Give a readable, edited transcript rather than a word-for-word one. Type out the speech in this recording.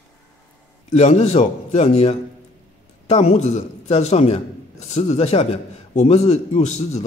两只手这样捏，大拇指在上面，食指在下边。我们是用食指的。